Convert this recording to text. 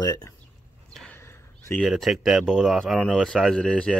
So you got to take that bolt off. I don't know what size it is yet.